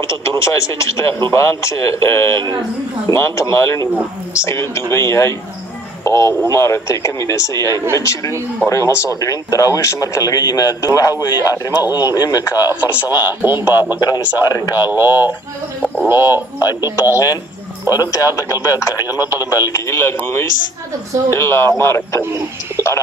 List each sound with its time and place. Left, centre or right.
0.4 s speech: left
13.4 s speech: right
13.9 s a man's voice: left
14.8 s speech: right
17.1 s speech: left